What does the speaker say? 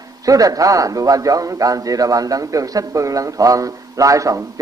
သုထတ်ႉထ လူႇဝၢၼ်ႈၵျွင်းၵၢၼ် ၸေႇတဝၼ်ႇ လင်တိူင်ႇ သတ်းပိူင်လင်ထွင် လၢႆသွင်ႇၵျွင်း